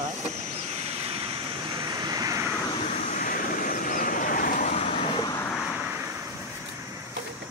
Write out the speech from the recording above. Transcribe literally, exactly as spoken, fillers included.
(no speech)